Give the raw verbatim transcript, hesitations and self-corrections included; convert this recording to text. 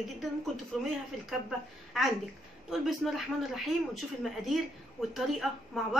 جدا، ممكن تفرميها في الكبه عندك. نقول بسم الله الرحمن الرحيم ونشوف المقادير والطريقة مع بعض.